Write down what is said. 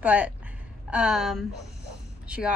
But she got